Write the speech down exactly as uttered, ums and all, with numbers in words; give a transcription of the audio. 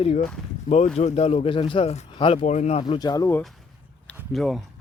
રહ્યું. બહુ જોરદાર લોકેશન છે. હાલ પાણીનું આટલું ચાલુ હોય જો.